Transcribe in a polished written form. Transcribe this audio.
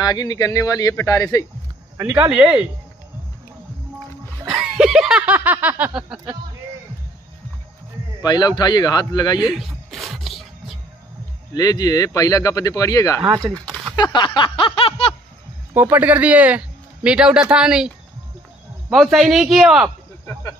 नागिन निकलने वाली है पेटारे से। निकालिए। पहला उठाइएगा, हाथ लगाइए, लीजिए, पहला गप दे पकड़िएगा। हाँ चलिए। पोपट कर दिए, मीठा उठा था नहीं, बहुत सही नहीं किए हो आप।